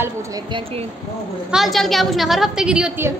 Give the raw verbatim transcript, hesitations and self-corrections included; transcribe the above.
पूछ लेते हैं कि हाल चाल क्या पूछना, हर हफ्ते गिरी होती है।